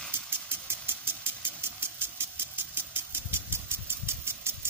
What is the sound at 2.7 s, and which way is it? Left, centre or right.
Vehicle, right.